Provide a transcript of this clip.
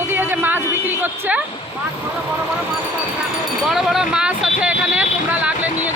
দিয়ে যে মাছ বিক্রি করছে, বড় বড় মাছ আছে এখানে, তোমরা লাগলে নিয়ে।